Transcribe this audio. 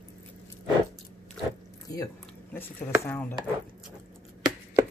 Ew. Listen to the sound of it.